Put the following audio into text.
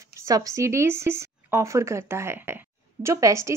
Subsidies offer करता है। जो